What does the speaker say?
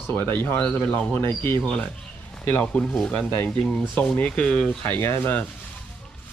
สวยแต่ยี่ห้อจะเป็นรองพวกไนกี้พวกอะไร ที่เราคุ้นหูกันแต่จริงๆ ทรงนี้คือขายง่ายมาก